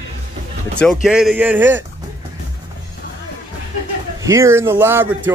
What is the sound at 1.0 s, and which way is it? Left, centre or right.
Speech, centre.